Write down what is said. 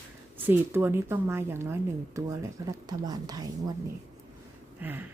สี่ตัวนี้ต้องมาอย่างน้อยหนึ่งตัวเลยรัฐบาลไทยงวดนี้